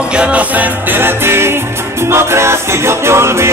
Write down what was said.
Que ando ausente de ti, no creas que yo te olvido.